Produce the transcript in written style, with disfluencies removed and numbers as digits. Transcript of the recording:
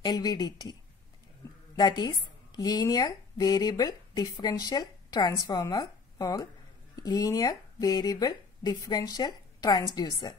LVDT, that is linear variable differential transformer or linear variable differential transducer.